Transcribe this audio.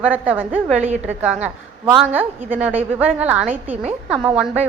விவரத்தை வந்து வெளியிட்டிருக்காங்க. வாங்க, இதனுடைய விவரங்கள் அனைத்தையுமே நம்ம ஒன் பை